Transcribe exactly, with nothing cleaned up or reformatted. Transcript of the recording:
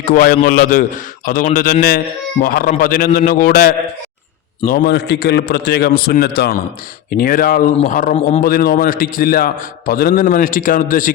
എന്നുള്ളത്. അതുകൊണ്ട് തന്നെ മുഹറം പതിനൊന്നിന് കൂടെ നോമനുഷ്ഠിക്കൽ പ്രത്യേകം സുന്നത്താണ്. ഇനിയൊരാൾ മുഹറം ഒമ്പതിന് നോമനുഷ്ഠിച്ചില്ല, പതിനൊന്നിനും അനുഷ്ഠിക്കാൻ ഉദ്ദേശിക്കുന്നു.